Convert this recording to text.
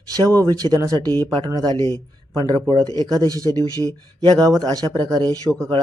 शवविच्छेदनासाठी पाठवण्यात आले. पंढरपुरात एकादशीच्या दिवशी या गावात अशा प्रकारे शोककळा.